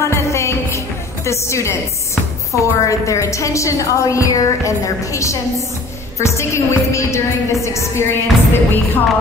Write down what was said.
I want to thank the students for their attention all year and their patience, for sticking with me during this experience that we call